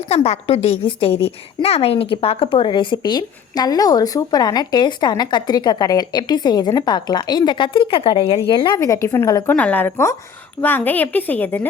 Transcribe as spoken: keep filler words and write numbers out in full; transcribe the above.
Welcome back to Devi's Diary. நாம் இன்றைக்கி பார்க்க போகிற ரெசிபி நல்ல ஒரு சூப்பரான டேஸ்டான கத்திரிக்காய் கடையல் எப்படி செய்யுதுன்னு பார்க்கலாம். இந்த கத்திரிக்காய் கடையல் எல்லா வித டிஃபன்களுக்கும் நல்லாயிருக்கும். வாங்க, எப்படி செய்யுதுன்னு.